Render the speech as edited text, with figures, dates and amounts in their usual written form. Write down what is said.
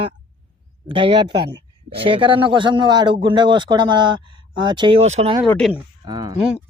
Die-hard fan. Shekhar అన్న కోసం నువ్వు వాడు గుండె కోసుకోవడం, చెయ్యి కోసుకోవడం అనేది రొటీన్.